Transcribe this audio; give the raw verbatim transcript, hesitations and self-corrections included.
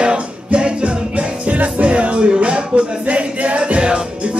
대전은 백칠하세요. 우리 랩보다 세이 돼야 돼요.